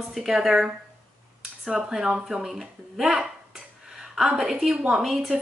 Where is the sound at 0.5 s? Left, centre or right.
Right.